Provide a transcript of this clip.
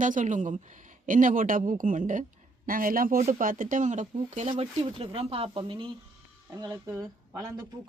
சொல்லுங்க என்ன போட்டால் பூக்குமெண்டு. நாங்கள் எல்லாம் போட்டு பார்த்துட்டு அவங்களோட பூக்கெல்லாம் வெட்டி விட்டுருக்குறோம். பார்ப்போம் இனி எங்களுக்கு வளர்ந்து பூ.